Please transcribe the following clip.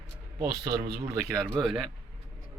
Postalarımız buradakiler böyle.